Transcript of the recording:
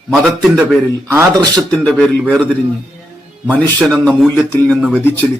മതത്തിന്റെ പേരിൽ, ആദർശത്തിന്റെ പേരിൽ വേർതിരിഞ്ഞ് മനുഷ്യനെന്ന മൂല്യത്തിൽ നിന്ന് വ്യതിചലിച്ച്.